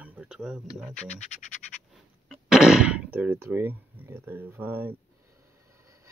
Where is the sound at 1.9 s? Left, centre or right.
Centre.